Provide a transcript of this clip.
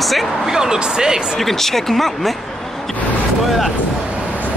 Saying? We gonna look sexy. You can check them out, man. Spoiler.